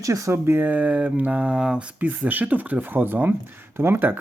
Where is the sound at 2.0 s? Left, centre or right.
Right.